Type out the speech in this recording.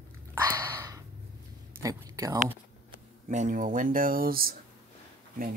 There we go. Manual windows. Manual.